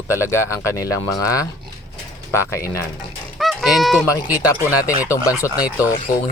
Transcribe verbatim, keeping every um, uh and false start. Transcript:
Talaga ang kanilang mga pakainan. And kung makikita po natin itong bansot na ito, kung